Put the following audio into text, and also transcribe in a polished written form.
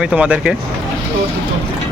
আমি তোমাদেরকে।